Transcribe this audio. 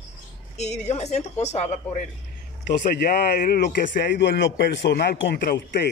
Y yo me siento acosada por él. Entonces ya él lo que se ha ido en lo personal contra usted.